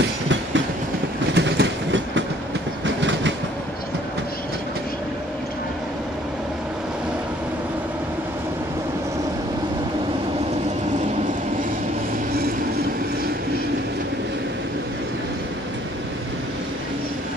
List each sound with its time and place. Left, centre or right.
0.3 s train: right